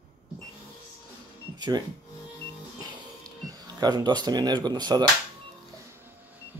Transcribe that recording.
Znači, kažem, dosta mi je nezgodno sada.